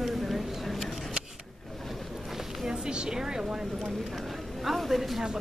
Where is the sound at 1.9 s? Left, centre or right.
Centre.